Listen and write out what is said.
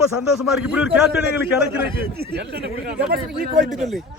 சந்தோஷமா இருக்கு. இப்படி ஒரு கேப்டன் எங்களுக்கு கிடைக்கிறதுக்கு. ஈக்குவல் சொல்லு.